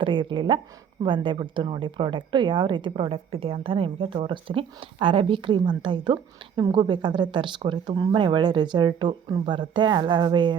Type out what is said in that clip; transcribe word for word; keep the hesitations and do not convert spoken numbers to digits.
ಇರಲಿಲ್ಲ, ಬಂದೇ ಬಿಡ್ತು ನೋಡಿ ಪ್ರಾಡಕ್ಟು. ಯಾವ ರೀತಿ ಪ್ರಾಡಕ್ಟ್ ಇದೆ ಅಂತ ನಿಮಗೆ ತೋರಿಸ್ತೀನಿ. ಅರಬಿ ಕ್ರೀಮ್ ಅಂತ ಇದು. ನಿಮಗೂ ಬೇಕಾದರೆ ತರಿಸ್ಕೊರಿ, ತುಂಬಾ ಒಳ್ಳೆ ರಿಸಲ್ಟು ಬರುತ್ತೆ. ಅಲವೇ.